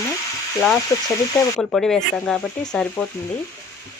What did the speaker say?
Last శనగకాయ పప్పుల పొడి వేస్తాం కాబట్టి సరిపోతుంది.